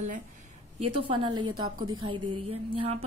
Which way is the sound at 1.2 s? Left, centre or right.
Centre.